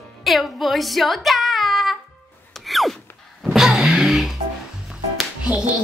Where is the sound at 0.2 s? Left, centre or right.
Centre.